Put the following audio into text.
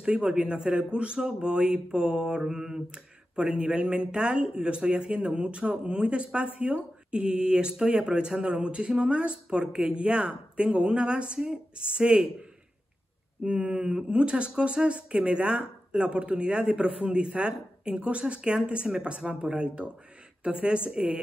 Estoy volviendo a hacer el curso, voy por el nivel mental, lo estoy haciendo mucho, muy despacio y estoy aprovechándolo muchísimo más porque ya tengo una base, sé muchas cosas que me da la oportunidad de profundizar en cosas que antes se me pasaban por alto. Entonces,